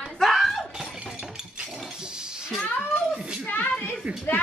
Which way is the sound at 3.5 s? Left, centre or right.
Left.